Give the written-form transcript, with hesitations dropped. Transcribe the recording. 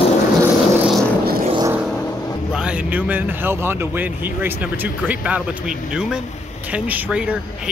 Ryan Newman held on to win heat race number 2. Great battle between Newman, Ken Schrader,